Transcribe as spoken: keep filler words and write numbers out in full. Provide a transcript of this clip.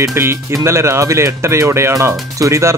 വീട്ടിൽ ഇന്നലെ രാവിലെ എട്ടരയോടെയാണ് ചുരിദാർ.